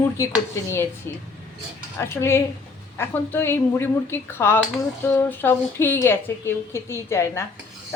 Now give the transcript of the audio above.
মুরকি করতে নিয়েছি। আসলে এখন তো এই মুড়ি মুড়কি খাওয়াগুলো তো সব উঠেই গেছে, কেউ খেতেই চায় না।